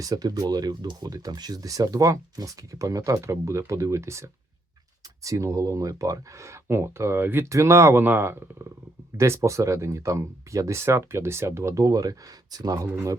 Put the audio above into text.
Доларів доходить, там 62, наскільки пам'ятаю, треба буде подивитися ціну головної пари. От, від Твіна вона десь посередині, там 50-52 долари ціна головної.